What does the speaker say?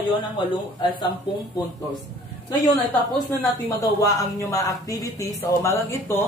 Kayo ng 10 puntos. Ngayon ay tapos na natin magawa ang inyong mga activities sa umagang ito.